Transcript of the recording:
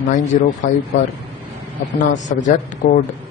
905 पर अपना subject code.